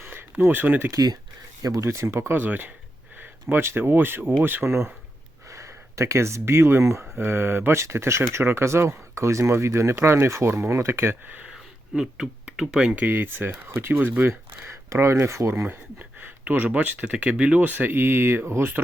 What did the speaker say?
Ну, ось вони такі, я буду цим показувати. Бачите, ось воно. Таке з білим. Бачите, те, що я вчора казав, коли знімав відео, неправильної форми. Воно таке, ну, тупеньке яйце. Хотілося б правильної форми. Тоже, бачите, таке більосе і гостро.